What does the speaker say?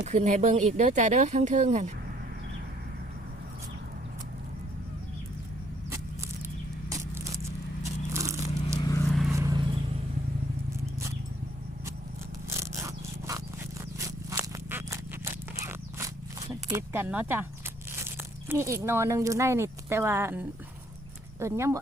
ขึ้นให้เบิ่งอีกเด้อจ้าเด้อ ทั้งเทิงหั่น ติดกันเนาะจ้ะ มีอีกหน่อหนึ่งอยู่ในนี่ แต่ว่าเอิ้นยังบ่